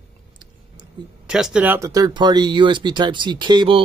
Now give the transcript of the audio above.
Tested out the third-party USB Type-C cable.